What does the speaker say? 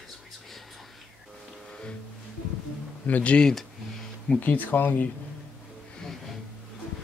Majid, Muqeet's calling you.